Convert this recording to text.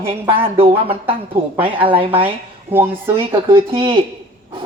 เฮงบ้านดูว่ามันตั้งถูกไหมอะไรไหมห่วงซุยก็คือที่